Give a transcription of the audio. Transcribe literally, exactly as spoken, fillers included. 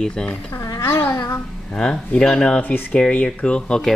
You think? Uh, I don't know. Huh? You don't know if he's scary or cool? Okay.